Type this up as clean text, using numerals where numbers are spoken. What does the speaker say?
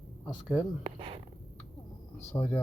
আজকে 6টা।